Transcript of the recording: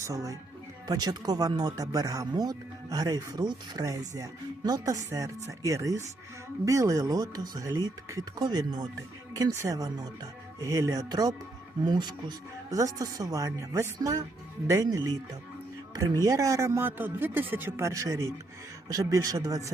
Початкова нота бергамот, грейпфрут, фрезія, нота серця, ірис, білий лотос, глід, квіткові ноти, кінцева нота, геліотроп, мускус, застосування, весна, день, літо. Прем'єра аромату 2001 рік. Вже більше 20.